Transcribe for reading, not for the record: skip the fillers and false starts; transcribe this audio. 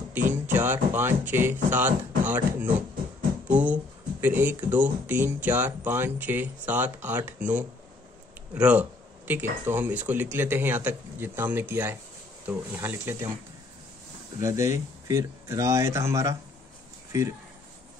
3 4 5 6 7 8 9 पू, फिर 1 2 3 4 5 6 7 8 9 र। ठीक है, तो हम इसको लिख लेते हैं यहाँ तक जितना हमने किया है। तो यहाँ लिख लेते हैं हम हृदय, फिर रा आया था हमारा, फिर।